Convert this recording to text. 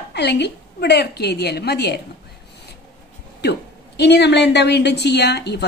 അല്ലെങ്കിൽ ഇവിടെ ഇറക്കി എഴുതിയാലും മതിയായിരുന്നു. 2. ഇനി നമ്മൾ എന്താ വീണ്ടും ചെയ്യുക? ഈ